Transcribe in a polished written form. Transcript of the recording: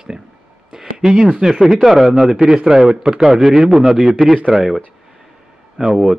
Единственное, что гитара надо перестраивать под каждую резьбу, надо ее перестраивать. Вот.